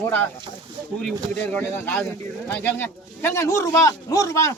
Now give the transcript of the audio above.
போடா, கூறி விட்டுக்கிட்டே இருக்க வேண்டியதான் காசு. கேளுங்க கேளுங்க. 100 ரூபா, 100 ரூபா.